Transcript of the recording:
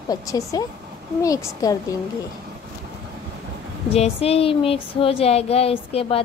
अच्छे से मिक्स कर देंगे। जैसे ही मिक्स हो जाएगा इसके बाद।